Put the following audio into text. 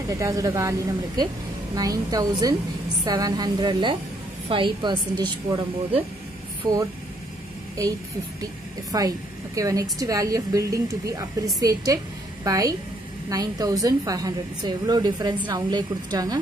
டெட்டாஸோட value நம்மளுக்கு 9,700ல 5% போடும்போது 4855. ஓகேவா? Next value of building to be appreciated by 9,500. So எவ்வளோ டிஃபரன்ஸ் அவங்களே கொடுத்துட்டாங்க.